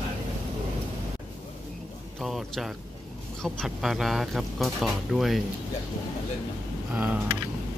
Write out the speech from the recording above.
ต่อจาก ข้าวผัดปลาร้าครับก็ต่อด้วย